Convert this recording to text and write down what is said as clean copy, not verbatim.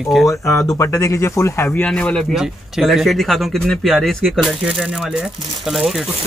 और दुपट्टा देख लीजिए, फुल हैवी आने वाला भैया। कलर शेड दिखाता हूँ कितने प्यारे इसके कलर शेड रहने वाले हैं। Colour shade.